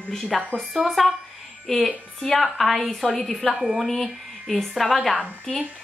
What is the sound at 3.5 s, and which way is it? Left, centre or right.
A woman's voice, centre.